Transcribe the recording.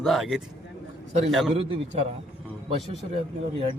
ಆಗೈತಿ. ಸರ್, ಈ ಅಭಿವೃದ್ಧಿ ವಿಚಾರ ಬಸವೇಶ್ವರ ಆದ್ಮೇಲೆ ಅವ್ರು.